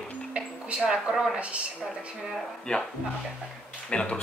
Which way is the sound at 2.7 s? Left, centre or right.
Left.